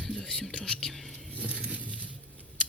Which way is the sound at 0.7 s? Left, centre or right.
Centre.